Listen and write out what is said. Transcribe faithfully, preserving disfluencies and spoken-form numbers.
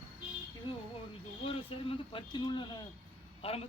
இது ஒவ்வொரு உங்களுக்கு ஒவ்வொரு சேரீ வந்து பருத்தி நூலில் நான் ஆரம்ப.